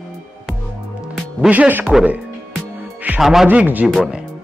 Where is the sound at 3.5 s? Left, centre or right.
Right.